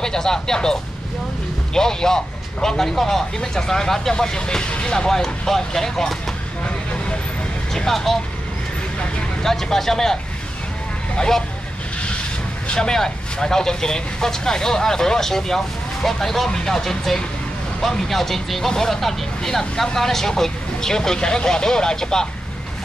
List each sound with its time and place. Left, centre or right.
0.0 s speech: centre
7.7 s speech: centre
9.4 s speech: centre
11.1 s speech: centre
12.7 s speech: centre